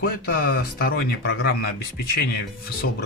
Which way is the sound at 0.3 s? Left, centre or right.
Left.